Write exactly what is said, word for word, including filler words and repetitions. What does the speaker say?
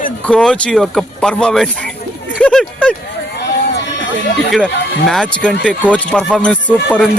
Coach యొక్క performance ఇక్కడ match కంటే coach performance super ఉంది.